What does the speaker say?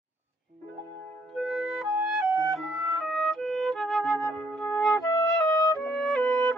(no speech)